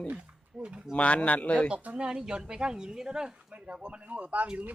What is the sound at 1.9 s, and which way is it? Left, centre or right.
A woman's voice, centre.